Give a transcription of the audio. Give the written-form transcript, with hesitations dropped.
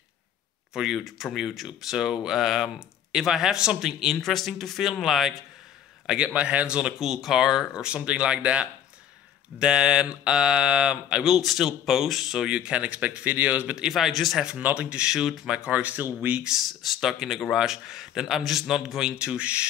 for you from YouTube. So if I have something interesting to film, like I get my hands on a cool car or something like that, then I will still post, so you can expect videos. But if I just have nothing to shoot, my car is still weeks stuck in the garage, then I'm just not going to